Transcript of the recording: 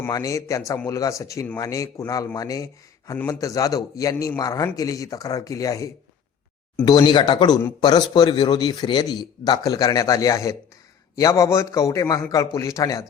माने, त्यांचा मुलगा सचिन माने, कुणाल माने, हनुमंत जाधव यांनी मारहाण केल्याची तक्रार केली आहे. दोन्ही गटाकडून परस्पर विरोधी फिर्यादी दाखल करण्यात आली आहेत. याबाबत कवठे महांकाळ पोलीस ठाण्यात.